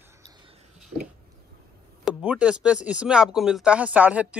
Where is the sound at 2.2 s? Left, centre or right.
Centre.